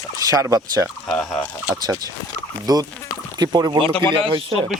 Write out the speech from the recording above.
ষাঁড় বাচ্চা। হ্যাঁ হ্যাঁ হ্যাঁ। আচ্ছা আচ্ছা, দুধ কি পরিপূর্ণ ক্লিয়ার হয়েছে?